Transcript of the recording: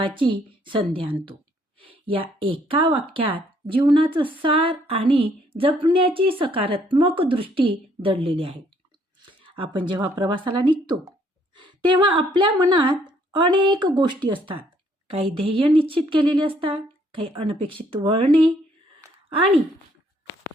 ची संधी आणतो. या एका वाक्यात जीवनाचं सार आणि जगण्याची सकारात्मक दृष्टी दडलेली आहे. आपण जेव्हा प्रवासाला निघतो तेव्हा आपल्या मनात अनेक गोष्टी असतात. काही ध्येय निश्चित केलेले असतात, काही अनपेक्षित वळणे आणि.